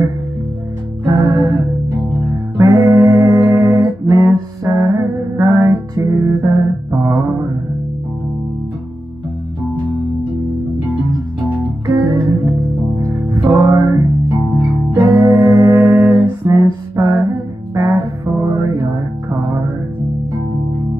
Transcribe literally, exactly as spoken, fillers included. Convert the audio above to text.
The witness, a ride to the bar. Good for business, but bad for your car.